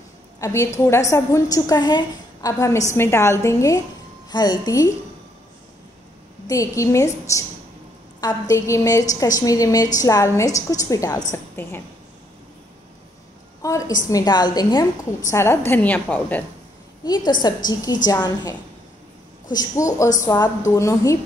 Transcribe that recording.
अब ये थोड़ा सा भुन चुका है। अब हम इसमें डाल देंगे हल्दी, देगी मिर्च। आप देगी मिर्च, कश्मीरी मिर्च, लाल मिर्च कुछ भी डाल सकते हैं। और इसमें डाल देंगे हम खूब सारा धनिया पाउडर। ये तो सब्जी की जान है, खुशबू और स्वाद दोनों ही।